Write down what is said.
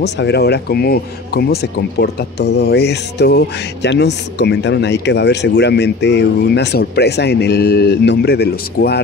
Vamos a ver ahora cómo se comporta todo esto. Ya nos comentaron ahí que va a haber seguramente una sorpresa en el nombre de los cuartos.